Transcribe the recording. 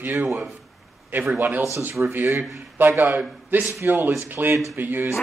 Review of everyone else's review. They go, this fuel is cleared to be used.